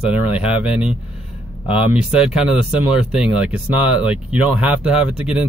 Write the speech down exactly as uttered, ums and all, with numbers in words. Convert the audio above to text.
I didn't really have any. Um, he said kind of the similar thing, like it's not like you don't have to have it to get into.